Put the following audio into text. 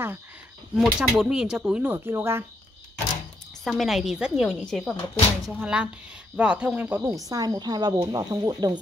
140.000 cho túi nửa kg. Sang bên này thì rất nhiều những chế phẩm vật tư dành cho hoa lan. Vỏ thông em có đủ size 1, 2, 3, 4, vỏ thông vụn đồng.